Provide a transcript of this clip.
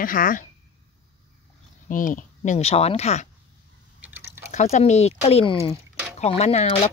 นะคะ นี่1ช้อนค่ะ เขาจะมีกลิ่นของมะนาวแล้ว